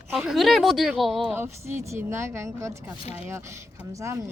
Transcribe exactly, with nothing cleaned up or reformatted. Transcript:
아, 글을 못 읽어. 없이 지나간 것 같아요. 감사합니다.